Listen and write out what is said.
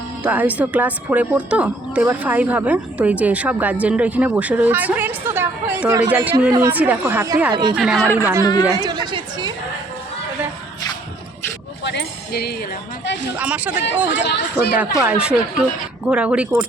তো আয়ুষ তো ক্লাস 4-এ পড়তো, তো এবার 5 হবে। তো এই যে সব গার্জেনরা এখানে বসে রয়েছে। তো রেজাল্ট নিয়ে নিয়েছি দেখো হাতে, আর এইখানে আমার এই বান্ধবীরা। চলে এসেছি। পরে বেরিয়ে গেলাম। আমার সাথে তো দেখো আয়ুষও একটু ঘোরাঘুরি করছে।